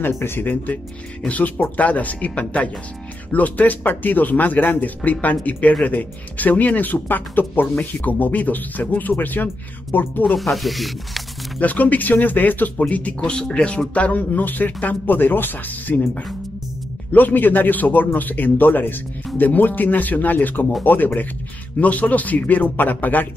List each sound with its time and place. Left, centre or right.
0.1 s speech: left
1.2 s speech: left
10.3 s speech: centre
11.6 s speech: left
17.1 s speech: left